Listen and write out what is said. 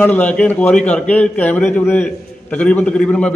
لے کے انکوائری کر کے کیمرے چ اورے تقریباً تقریباً میں۔